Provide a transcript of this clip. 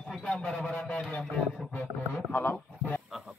Pastikan barang-barang anda diambil sebelum turun. Hello.